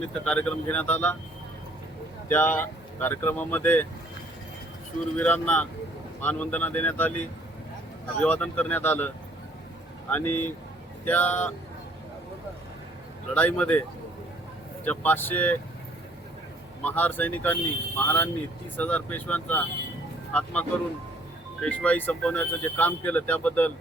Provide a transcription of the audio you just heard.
निमित्त कार्यक्रम घेण्यात आला. त्या कार्यक्रमामध्ये शूरवीरांना मानवंदना देण्यात आली, अभिवादन करण्यात आलं आणि त्या लढाईमध्ये ज्या 500 महार सैनिकांनी, महारांनी 30,000 पेशव्यांचा खात्मा करून पेशवाई संपवण्याचं जे काम केलं त्याबद्दल.